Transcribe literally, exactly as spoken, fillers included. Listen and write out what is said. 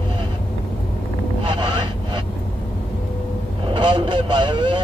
Caused it by a little.